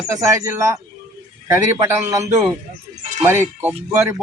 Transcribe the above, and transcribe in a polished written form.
సత్యసాయి జిల్లా కదిరి పట్టణం నందు మరి కొబ్బరి.